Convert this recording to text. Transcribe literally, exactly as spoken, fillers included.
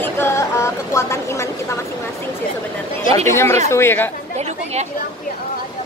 Ke uh, kekuatan iman kita masing-masing sih sebenarnya. Artinya merestui ya, Kak? Dia dukung ya.